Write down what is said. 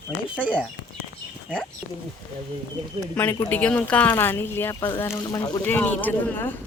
മണിക്കുട്ടിക്കൊന്നും കാണാനില്ല. അപ്പം അത് കാരണം കൊണ്ട് മണിക്കുട്ടി എണീറ്റ് നിന്ന്.